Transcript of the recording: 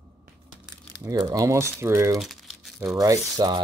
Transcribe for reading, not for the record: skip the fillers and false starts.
We are almost through the right side.